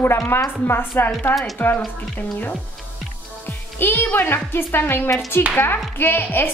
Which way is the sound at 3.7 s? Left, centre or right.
Left.